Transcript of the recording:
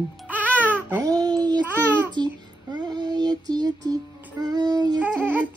はい、よちよち。はい、よちよち。はい、よちよち。